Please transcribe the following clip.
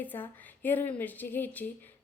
हिरवी मिरची घ्यायची.